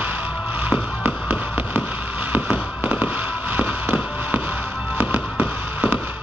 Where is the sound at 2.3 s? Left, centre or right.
Right.